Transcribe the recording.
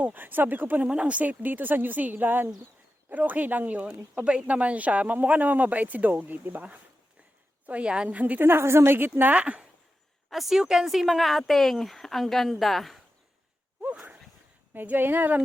Sabi ko pa naman, ang safe dito sa New Zealand. Pero okay lang yun. Mabait naman siya. Mukha naman mabait si Doggy, di ba? So ayan, andito na ako sa may gitna. As you can see, mga ating, ang ganda. Woo! Medyo ayan na,